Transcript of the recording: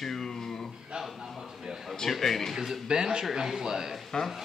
280. Is it bench or in play? Huh?